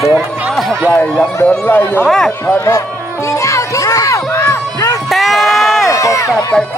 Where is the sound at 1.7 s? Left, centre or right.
Left.